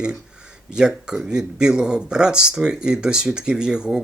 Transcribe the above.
Як від Білого братства і до свідків Єгови.